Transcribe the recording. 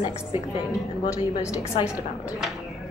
Next big thing, and what are you most excited about?